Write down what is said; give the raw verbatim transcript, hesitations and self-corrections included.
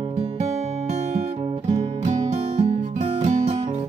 (no speech)